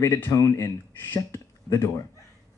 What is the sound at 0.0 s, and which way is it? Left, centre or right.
Speech, left.